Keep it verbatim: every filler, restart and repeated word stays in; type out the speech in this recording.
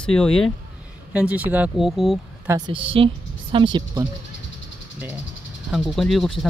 수요일 현지 시각 오후 다섯 시 삼십 분. 네, 한국은 일곱 시.